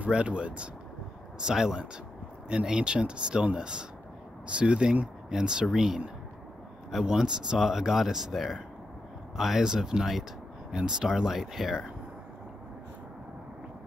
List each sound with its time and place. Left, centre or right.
0.0 s speech: centre